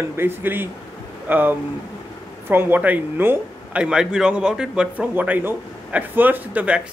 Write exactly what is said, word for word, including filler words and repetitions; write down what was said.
Basically, um, from what I know, I might be wrong about it, but from what I know, at first the vaccine.